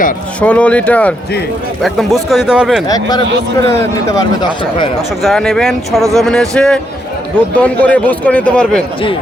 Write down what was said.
16 litre. জি। একদম বুঝ করে দিতে পারবেন? একবারে বুঝ করে নিতে পারবে দর্শক ভাইরা। দর্শক যারা নেবেন সরজমিনে এসে দুধ দহন করে বুঝ করে নিতে পারবেন। জি।